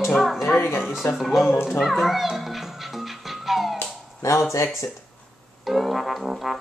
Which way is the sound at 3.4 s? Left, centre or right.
Centre.